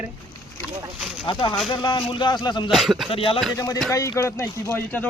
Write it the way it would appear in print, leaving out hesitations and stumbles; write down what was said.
आता हा जर लहान मुलगा असला समजा, तर याला त्याच्यामध्ये काही कळत नाही की बुवा याच्याजवळ.